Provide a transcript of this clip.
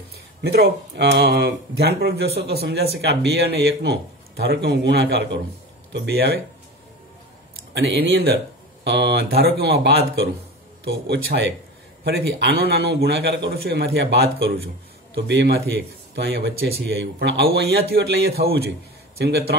મિત્રો, ધ્યાનપૂર્વક જોશો તો સમજાશે કે આ 2 અને 1નો ધારો કે હું ગુણાકાર કરું તો 2 આવે, અને એની અંદર ધારો કે હું આ બાદ કરું તો ઓછા 1. ફરીથી આનો નાનો ગુણાકાર કરું છું, એમાંથી આ બાદ કરું છું તો 2 માંથી 1, તો અહીંયા વચ્ચે છે આવ્યું. પણ આવું અહીંયા થયું એટલે અહીંયા થવું જોઈએ. જેમ કે 3.